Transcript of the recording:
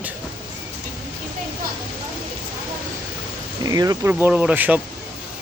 এর উপর বড় বড় সব।